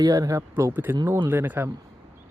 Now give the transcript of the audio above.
เยอะนะครับ ปลูกไปถึงนู่นเลยนะครับ